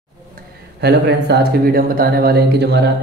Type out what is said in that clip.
hello friends, आज के video में बताने वाले हैं कि जो हमारा